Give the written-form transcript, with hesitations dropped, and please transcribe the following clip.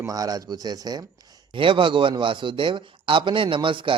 મહારાજ પૂછે છે, હે ભગવાન વાસુદેવ, આપને નમસ્કાર.